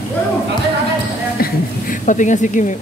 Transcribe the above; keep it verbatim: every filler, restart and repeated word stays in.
Pati nga si Kim eh.